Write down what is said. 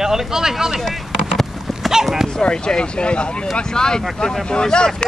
Ollie, Ollie. Sorry, JJ. Back in there, boys, back in.